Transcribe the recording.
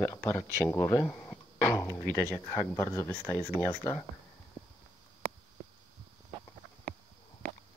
Aparat cięgłowy. Widać, jak hak bardzo wystaje z gniazda.